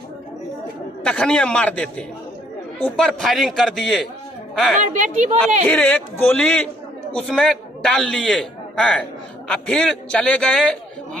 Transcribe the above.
तखनिए मार देते, ऊपर फायरिंग कर दिए हैं। बेटी बोले। फिर एक गोली उसमें डाल लिए हैं और फिर चले गए।